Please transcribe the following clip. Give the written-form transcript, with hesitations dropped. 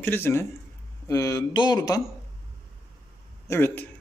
Prizini doğrudan, evet.